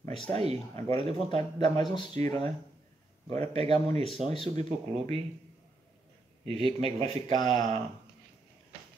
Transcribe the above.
Mas tá aí. Agora deu vontade de dar mais uns tiros, né? Agora é pegar a munição e subir pro clube e ver como é que vai ficar.